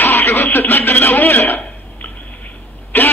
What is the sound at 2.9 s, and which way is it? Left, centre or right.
Throat clearing, left.